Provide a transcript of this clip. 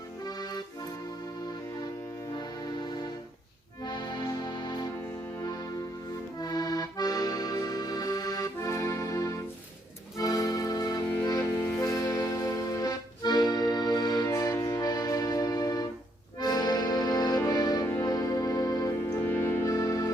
(no speech)